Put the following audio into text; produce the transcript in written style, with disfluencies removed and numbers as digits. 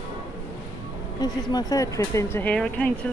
This is my third trip into here. I came to